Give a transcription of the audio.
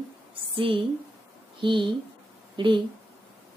C, he, D.